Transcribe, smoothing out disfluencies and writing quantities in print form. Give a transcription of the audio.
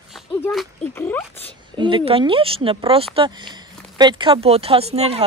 Идем играть? Դե, конечно, просто պետքա բոթասներ։